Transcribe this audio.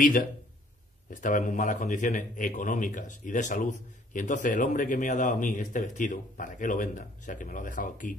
Vida, estaba en muy malas condiciones económicas y de salud, y entonces el hombre que me ha dado a mí este vestido, para que lo venda, o sea que me lo ha dejado aquí.